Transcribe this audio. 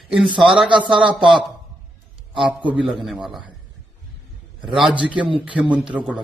इन सारा का सारा पाप आपको भी लगने वाला है, राज्य के मुख्यमंत्रियों को।